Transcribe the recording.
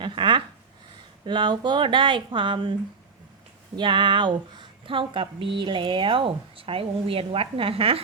นะคะ เราก็ได้ความ ยาวเท่ากับ b แล้วใช้วงเวียนวัดนะคะ